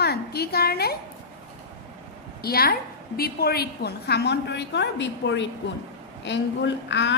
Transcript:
1। কি কাৰণে? ইয়াৰ বিপৰীত কোণ, সামন্তৰিকৰ বিপৰীত কোণ, এংগুল।